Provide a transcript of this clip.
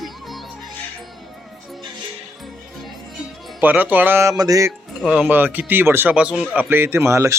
परतवाडामध्ये किती वर्षापासून आपल्या इथे महालक्ष्मी?